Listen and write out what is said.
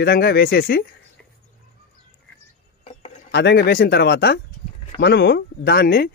విధంగా వేసేసి అదంగా వేసిన తర్వాత మనము దాన్ని.